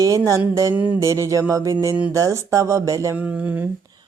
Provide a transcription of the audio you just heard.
നന്ദൻ ധനുജമഭിനിന്ദസ്തവ ബലം.